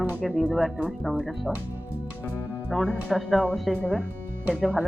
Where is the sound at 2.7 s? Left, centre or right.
Centre.